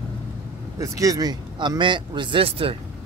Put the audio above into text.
Excuse me, I meant resistor.